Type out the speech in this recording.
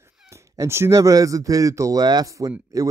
And she never hesitated to laugh when it